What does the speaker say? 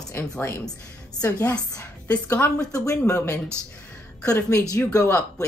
In flames. So yes, this Gone with the Wind moment could have made you go up with.